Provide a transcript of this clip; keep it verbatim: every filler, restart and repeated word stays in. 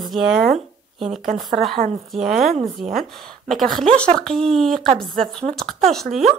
مزيان، يعني كنسرحها مزيان مزيان، ما كنخليهاش رقيقه بزاف باش ما تقطعش ليا.